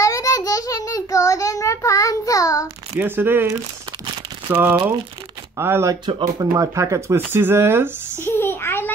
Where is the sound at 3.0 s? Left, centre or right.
Right.